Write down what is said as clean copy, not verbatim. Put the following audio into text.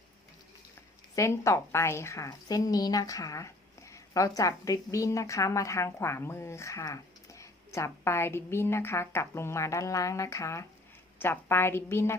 เส้นต่อไปค่ะ เส้นนี้นะคะ เราจับริบบิ้นนะคะมาทางขวามือค่ะ จับปลายริบบิ้นนะคะ กลับลงมาด้านล่างนะคะ จับปลายริบบิ้นนะ